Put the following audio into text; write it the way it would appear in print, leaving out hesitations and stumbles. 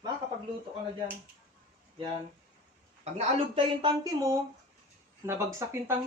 Makakapagluto ka na dyan. Yan. Pag naalog tayo yung tangke mo, nabagsak yung tangke.